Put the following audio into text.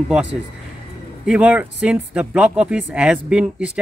Buses. Ever since the block office has been